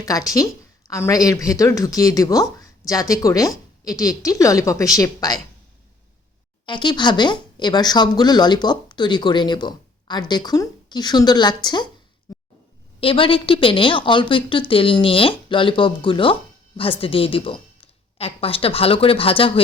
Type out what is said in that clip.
কাঠি আমরা এর ভেতর ঢুকিয়ে দিব, যাতে করে এটি একটি ললিপপের শেপ পায়। একইভাবে এবার সবগুলো ললিপপ তৈরি করে নেব। আর দেখুন কি সুন্দর লাগছে। এবার একটি প্যানে অল্প একটু তেল নিয়ে ললিপপগুলো ভাজতে দিয়ে দিব। এক পাশটা ভালো করে ভাজা হয়ে।